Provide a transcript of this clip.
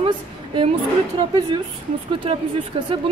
Musculus trapezius kası.